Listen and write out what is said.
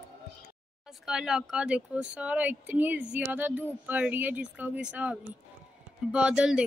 का इलाका देखो सारा, इतनी ज़्यादा धूप पड़ रही है जिसका कोई हिसाब नहीं। बादल देखो।